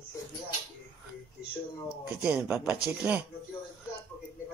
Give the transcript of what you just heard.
¿Qué tiene, papá? ¿Chicle?